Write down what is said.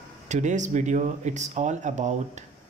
Today's video, it's all about